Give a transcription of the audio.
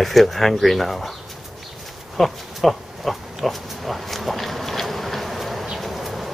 I feel hungry now.